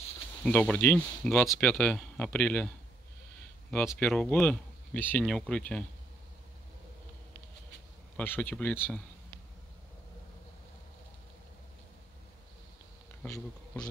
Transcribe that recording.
Добрый день, 25 апреля 2021 года, весеннее укрытие большой теплицы. Уже.